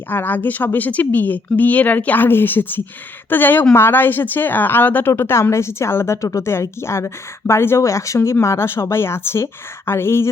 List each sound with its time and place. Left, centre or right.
0.1 s a woman's voice: left